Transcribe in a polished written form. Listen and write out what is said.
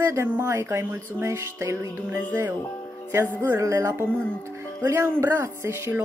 Vede maica îi mulțumește lui Dumnezeu, se azvârle la pământ, îl ia în brațe și îl